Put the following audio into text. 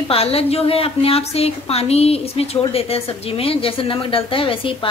पालक जो है अपने आप से एक पानी इसमें छोड़ देता है सब्जी में, जैसे नमक डलता है वैसे ही।